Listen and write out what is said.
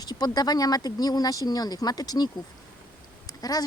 Poddawania matek nieunasienionych, mateczników. Raz,